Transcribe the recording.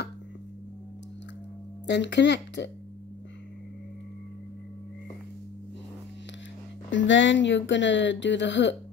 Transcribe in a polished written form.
Then connect it. And then you're gonna do the hook.